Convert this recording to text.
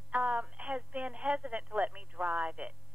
Has been hesitant to let me drive it.